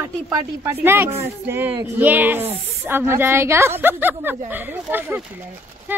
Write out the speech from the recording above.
Party party party snacks. Yes, अब मजा आएगा। अब को मजा आएगा। देखो बहुत सारा खिला है।